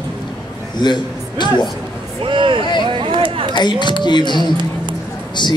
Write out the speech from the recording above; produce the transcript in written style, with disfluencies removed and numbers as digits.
Le 3. Impliquez-vous. C'est